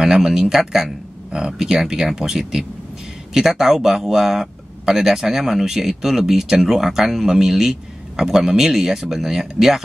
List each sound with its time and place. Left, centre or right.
0.0 s speech: centre